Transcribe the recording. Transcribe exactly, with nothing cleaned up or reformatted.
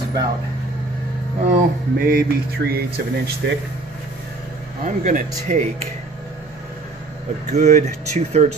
About, oh, maybe three eighths of an inch thick. I'm gonna take a good two thirds.